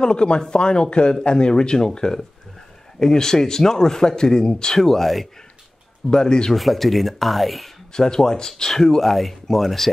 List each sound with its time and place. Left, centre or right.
0.0 s a man's voice: left; by 5.3 s centre
6.0 s a man's voice: left
6.5 s speech: centre
7.9 s speech: left; by 9.8 s centre